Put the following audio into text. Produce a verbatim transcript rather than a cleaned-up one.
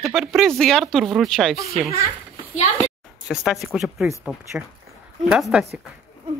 Тепер призи, Артур, вручай всім. Я Все, Стасик уже приз топче. Да, Стасик?